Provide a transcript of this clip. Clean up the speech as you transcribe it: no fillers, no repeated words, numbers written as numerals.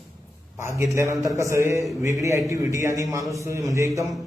भाग घेतल्यानंतर कसं आहे, वेगळी ॲक्टिव्हिटी आणि माणूस म्हणजे एकदम.